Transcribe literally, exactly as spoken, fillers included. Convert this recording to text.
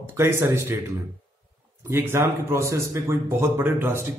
कई सारे स्टेट में। ये एग्जाम के प्रोसेस पे कोई बहुत बड़े ड्रास्टिक।